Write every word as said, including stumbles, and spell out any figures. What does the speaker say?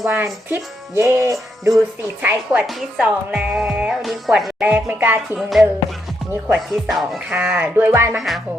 ว่านทิพย์เย่ดูสิใช้ขวดที่สองแล้ว นี่ขวดแรกไม่กล้าทิ้งเลย นี่ขวดที่สองค่ะ ด้วยว่านมหาหง